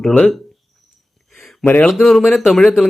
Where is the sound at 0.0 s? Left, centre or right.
Centre.